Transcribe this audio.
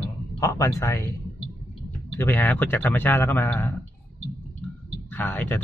เพาะบอนไซ คือไปหาขุดจากธรรมชาติแล้วก็มา ขายแต่